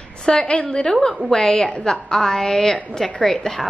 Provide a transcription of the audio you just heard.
So a little way that I decorate the house.